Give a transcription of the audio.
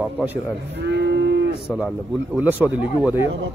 17000. الصلاة على النبي. والأسود اللي جوا ده؟